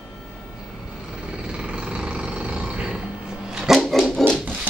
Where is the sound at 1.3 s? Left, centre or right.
Centre.